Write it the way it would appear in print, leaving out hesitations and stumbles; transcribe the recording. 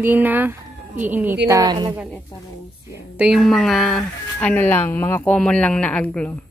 Hindi na iinitan. Hindi na alagan ito. Ito yung mga ano lang, mga common lang na aglo.